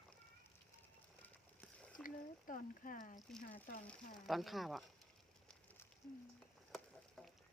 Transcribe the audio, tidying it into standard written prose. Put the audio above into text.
สิเหลือตอนข่า สิหาตอนข่า ตอนข่าบ่